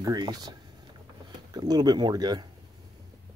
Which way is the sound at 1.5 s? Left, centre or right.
Centre.